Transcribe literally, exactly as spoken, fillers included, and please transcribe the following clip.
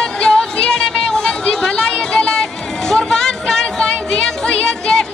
جي اوسيئڙي ۾ انهن جي ڀلائيءَ جي لاءِ قربان ڪرڻ سائين جي ايم سيد جي۔